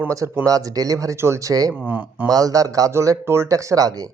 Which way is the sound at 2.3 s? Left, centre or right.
Right.